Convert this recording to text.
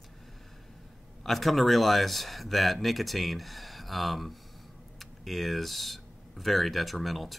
I've come to realize that nicotine is very detrimental